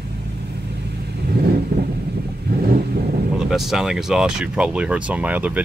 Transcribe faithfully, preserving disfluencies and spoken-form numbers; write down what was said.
One of the best sounding exhausts you've probably heard some of my other videos.